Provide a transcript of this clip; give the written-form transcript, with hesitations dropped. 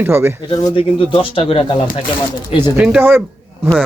হবে। এটার মধ্যে কিন্তু 10টা করে কালার থাকে আমাদের। এই যে প্রিন্টটা হবে, হ্যাঁ।